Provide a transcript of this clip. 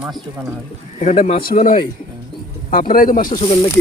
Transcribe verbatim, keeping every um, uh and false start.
মাছ শুকানো হয়। এখানটায় মাছ শুকানো হয়? আপনারাই তো মাছটা শুকান নাকি?